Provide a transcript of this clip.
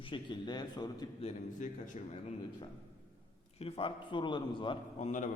Bu şekilde soru tiplerimizi kaçırmayalım lütfen. Şimdi farklı sorularımız var. Onlara bakalım.